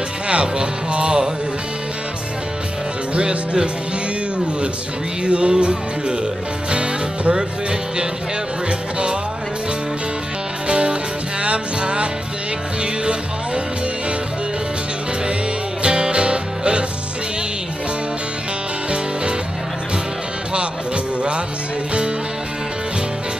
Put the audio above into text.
Have a heart. The rest of you looks real good, perfect in every part. Sometimes I think you only live to make a scene. Paparazzi.